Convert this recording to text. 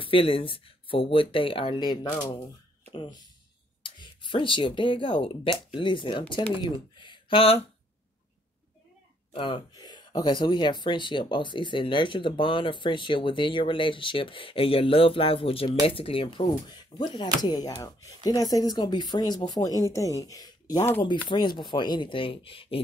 Feelings for what they are letting on. Friendship. There you go. Listen, I'm telling you. Huh? Okay, so we have friendship. Also, it said nurture the bond of friendship within your relationship and your love life will dramatically improve. What did I tell y'all? Didn't I say this is going to be friends before anything? Y'all going to be friends before anything. And